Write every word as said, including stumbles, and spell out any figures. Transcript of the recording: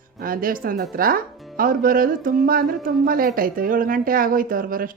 ದೇವಸ್ಥಾನದ ಹತ್ರ. ಅವ್ರು ಬರೋದು ತುಂಬ ಅಂದರೆ ತುಂಬ ಲೇಟ್ ಆಯಿತು, ಏಳು ಗಂಟೆ ಆಗೋಯ್ತು ಅವ್ರು ಬರೋಷ್ಟು.